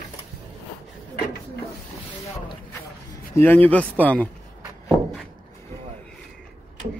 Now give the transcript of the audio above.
Я не достану.